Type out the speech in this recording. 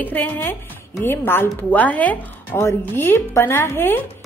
देख रहे हैं ये मालपुआ है और ये बना है।